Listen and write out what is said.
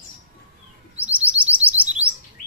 (no speech)